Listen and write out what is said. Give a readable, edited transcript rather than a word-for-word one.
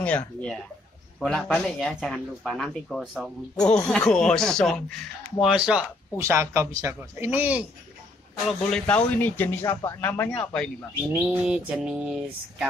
Ya. Iya. Bolak-balik ya, jangan lupa nanti gosong. Oh, gosong. Masa pusaka bisa gosong? Ini kalau boleh tahu ini jenis apa? Namanya apa ini, Bang? Ini jenis.